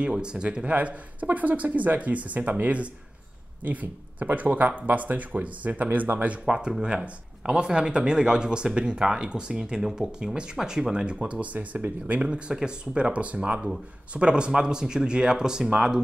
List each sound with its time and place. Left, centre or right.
0.0 s speech: centre
0.7 s speech: right
6.4 s speech: centre